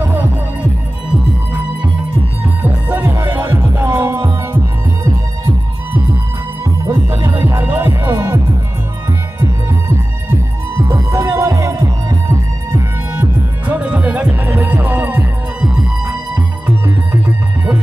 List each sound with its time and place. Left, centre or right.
0.0 s music: right
2.4 s music: right
6.6 s music: right
9.4 s music: right
13.2 s music: centre